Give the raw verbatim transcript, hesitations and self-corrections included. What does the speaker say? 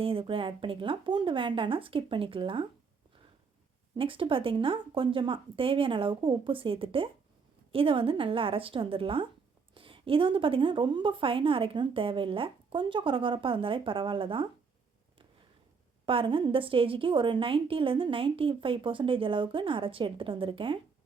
இது கூட ஆட் பண்ணிக்கலாம். பூண்டு வேண்டான்னா ஸ்கிப் பண்ணிக்கலாம். நெக்ஸ்ட்டு பார்த்திங்கன்னா கொஞ்சமாக தேவையான அளவுக்கு உப்பு சேர்த்துட்டு இதை வந்து நல்லா அரைச்சிட்டு வந்துடலாம். இது வந்து பார்த்திங்கன்னா ரொம்ப ஃபைனாக அரைக்கணும்னு தேவையில்லை, கொஞ்சம் கொர கொரப்பாக இருந்தாலே பரவாயில்ல தான். பாருங்கள், இந்த ஸ்டேஜுக்கு ஒரு நைன்ட்டிலேருந்து ninety five percentage அளவுக்கு நான் அரைச்சி எடுத்துகிட்டு வந்திருக்கேன்.